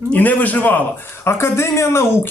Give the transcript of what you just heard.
І не виживала. Академія наук.